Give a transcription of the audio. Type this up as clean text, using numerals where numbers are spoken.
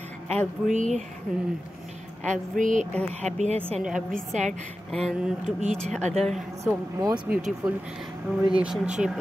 Every happiness and every sad and to each other. So most beautiful relationship.